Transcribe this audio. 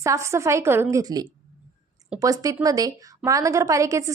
साफसफाई करून घेतली. उपस्थितमध्ये महानगरपालिकेचे.